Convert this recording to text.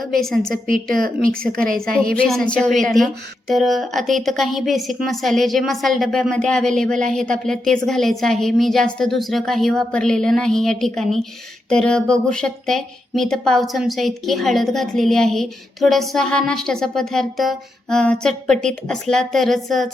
बेसनचं पीठ मिक्स करायचं आहे. बेसनच्या पिठानं. तर आता इथं काही बेसिक मसाले जे मसाला डब्यामध्ये अवेलेबल आहेत आपल्या तेच घालायचं आहे. मी जास्त दुसरं काही वापरलेलं नाही या ठिकाणी. तर बघू शकताय, मी इथं पाव चमचा इतकी हळद घातलेली आहे. थोडासा हा नाश्त्याचा पदार्थ चटपटीत असला तरच.